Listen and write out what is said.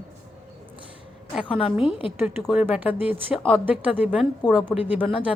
এখন আমি একটু একটু করে ব্যাটার দিয়েছি, অর্ধেকটা দিবেন, পুরোপুরি দিবেন না।